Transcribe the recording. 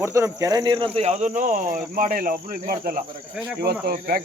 ಹೊರತು ನಮ್ಮ ಕೆರೆ ನೀರಿನಂತೂ ಯಾವುದನ್ನು ಇದು ಮಾಡೇ ಇಲ್ಲ, ಒಬ್ಬರು ಇದು ಮಾಡ್ತಾ ಇಲ್ಲ. ಇವತ್ತು.